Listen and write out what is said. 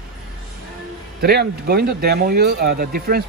Today I'm going to demo you the difference